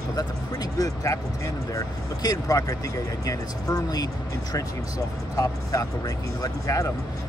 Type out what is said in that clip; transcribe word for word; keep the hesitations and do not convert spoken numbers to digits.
That's a pretty good tackle tandem there. But Kadyn Proctor, I think, again, is firmly entrenching himself at the top of the tackle rankings like we've had him.